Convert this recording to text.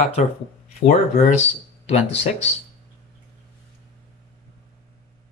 Chapter 4, verse 26.